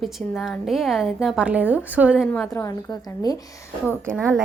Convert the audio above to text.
అనిపించిందా అండి? అదైతే పర్లేదు, సో దాన్ని మాత్రం అనుకోకండి, ఓకేనా?